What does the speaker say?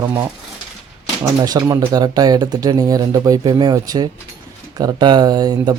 சிரமம். ஆனால் மெஷர்மெண்ட்டு கரெக்டாக எடுத்துகிட்டு நீங்கள் ரெண்டு பைப்பையுமே வச்சு கரெக்டாக இந்த.